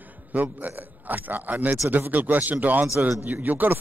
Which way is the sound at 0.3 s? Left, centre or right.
Right.